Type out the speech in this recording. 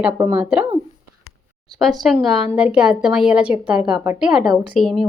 అప్పుడు మాత్రం స్పష్టంగా అందరికీ అర్థమయ్యేలా చెప్తారు కాబట్టి ఆ డౌట్స్ ఏమీ.